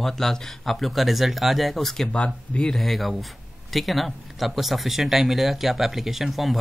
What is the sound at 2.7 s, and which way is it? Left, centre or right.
Speech, centre.